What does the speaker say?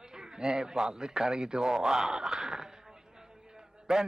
Ne ballı karıydı o, ah! Ben